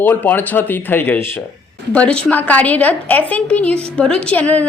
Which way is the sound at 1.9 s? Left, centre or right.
Centre.